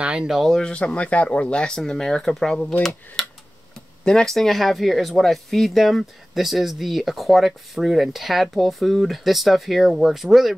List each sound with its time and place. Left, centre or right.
0.0 s speech: centre
0.3 s speech: centre
0.6 s speech: centre
3.2 s tick-tock: centre
4.0 s speech: centre